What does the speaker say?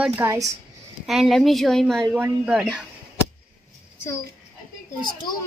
Bird, guys, and let me show you my one bird. So there's two.